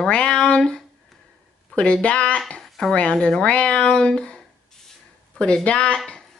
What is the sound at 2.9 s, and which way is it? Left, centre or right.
Speech, left.